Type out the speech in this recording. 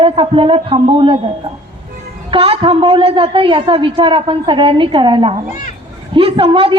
आपल्याला थांबवलं जातं. का थांबवलं जातं याचा विचार आपण सगळ्यांनी करायला हवा. ही संवाद.